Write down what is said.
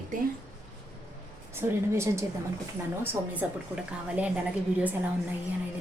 అయితే so renovation చేద్దాం అనుకుంటున్నాను. సో మీ సపోర్ట్ కూడా కావాలి. అండ్ అలాగే వీడియోస్ ఎలా ఉన్నాయి అనేది.